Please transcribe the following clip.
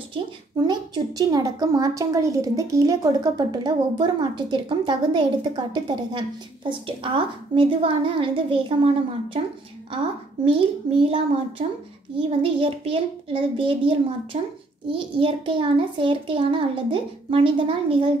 உன்னை சுற்றி நடக்கும் மாற்றங்களிலிருந்து கீழே கொடுக்கப்பட்டுள்ள ஒவ்வொரு மாற்றத்திற்கும் தகுந்த எடுத்துக்காட்டு தருக. ஃபஸ்ட்டு ஆ மெதுவான அல்லது வேகமான மாற்றம், ஆ மீளா மாற்றம், இ வந்து இயற்பியல் அல்லது வேதியியல் மாற்றம், இ இயற்கையான செயற்கையான அல்லது மனிதனால் நிகழ்ந்த.